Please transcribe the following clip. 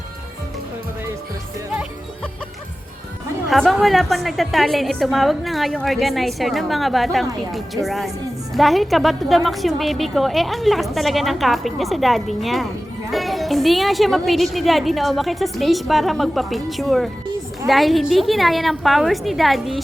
Habang wala pang nagtatalent, eh tumawag na nga yung organizer ng mga batang pipicturan. Dahil kaba to the max yung baby ko, eh ang lakas talaga ng kapit niya sa daddy niya. Hindi nga siya mapilit ni daddy na umakyat sa stage para magpa-picture. Dahil hindi kinaya ng powers ni daddy,